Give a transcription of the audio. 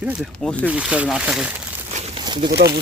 ঠিক আছে, অবশ্যই বুঝতে পারবেন আশা করি। যদি কোথাও।